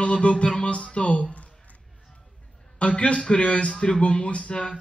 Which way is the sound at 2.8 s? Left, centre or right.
Left.